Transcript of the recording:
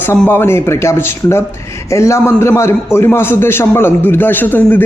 സംഭാവനയെ പ്രഖ്യാപിച്ചിട്ടുണ്ട്. എല്ലാ മന്ത്രിമാരും ഒരു മാസത്തെ ശമ്പളം ദുരിതാശ്വാസ നിധി.